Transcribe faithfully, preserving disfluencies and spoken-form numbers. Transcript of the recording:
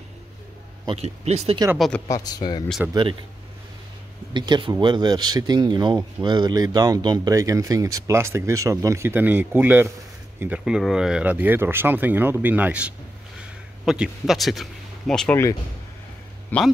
Okay, please take care about the parts, uh, Mister Derek. Be careful where they're sitting, you know, where they lay down, don't break anything. It's plastic, this one, don't hit any cooler, intercooler or uh, radiator or something, you know, to be nice. Okay, that's it. Most probably Monday.